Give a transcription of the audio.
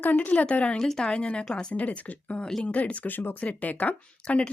കണ്ടിട്ടില്ലാത്തവരാണെങ്കിൽ താഴെ ഞാൻ ആ ക്ലാസ്സിന്റെ ലിങ്ക് ഡിസ്ക്രിപ്ഷൻ ബോക്സിൽ ഇട്ടേക്കാം. കണ്ടിട്ടില്ല.